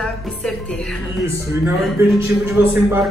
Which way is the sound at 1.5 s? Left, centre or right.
Centre.